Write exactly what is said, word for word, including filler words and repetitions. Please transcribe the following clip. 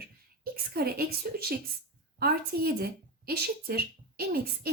X kare eksi üç x artı yedi eşittir mx.